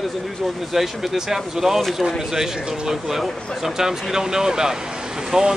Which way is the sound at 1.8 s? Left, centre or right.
Centre.